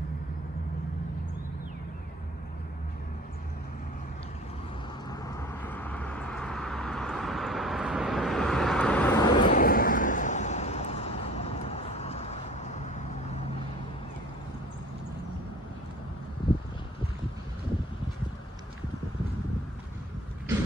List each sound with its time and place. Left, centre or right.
5.1 s vehicle: centre
9.5 s vehicle: left